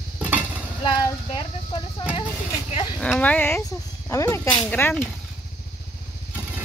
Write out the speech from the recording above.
Las verdes, ¿cuáles son esas? Si me quedan. Ah, vaya, esas. A mí me quedan grandes.